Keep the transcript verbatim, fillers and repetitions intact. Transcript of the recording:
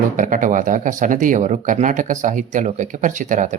ಪ್ರಕಟವಾದಾಗ ಸನದಿಯವರು ಕರ್ನಾಟಕ ಸಾಹಿತ್ಯ ಲೋಕಕ್ಕೆ ಪರಿಚಿತರಾದರು.